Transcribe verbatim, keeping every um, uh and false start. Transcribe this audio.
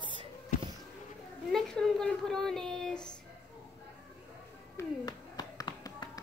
Next one I'm gonna put on is, hmm.